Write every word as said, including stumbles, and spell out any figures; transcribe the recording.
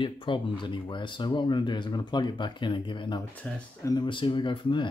Problems anywhere, so what I'm gonna do is I'm gonna plug it back in and give it another test, and then we'll see where we go from there.